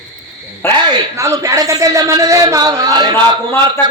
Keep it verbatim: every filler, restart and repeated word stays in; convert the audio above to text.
రేయ్! నాలుగు పేడ కట్టెలు తెమ్మన్నదే మామ. అరే నా కుమార్తె.